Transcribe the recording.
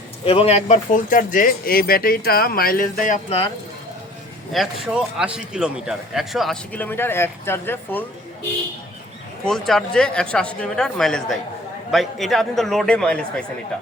এবং একবার ফুল চার্জে এই ব্যাটারিটা মাইলেজ দেয় আপনার 180 কিলোমিটার। 180 কিলোমিটার এক চার্জে, ফুল চার্জে 180 কিলোমিটার মাইলেজ দেয়। ভাই, এটা আপনি তো লোডে মাইলেজ পাইছেন এটা।